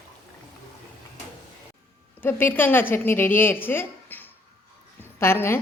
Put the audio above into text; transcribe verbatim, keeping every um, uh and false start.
இப்போ பீர்க்கங்காய் சட்னி ரெடி ஆயிடுச்சு பாருங்கள்.